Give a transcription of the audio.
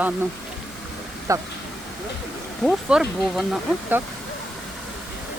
Так, пофарбована. Ось так.